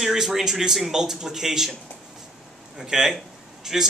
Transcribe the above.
Series, we're introducing multiplication. Okay? Introducing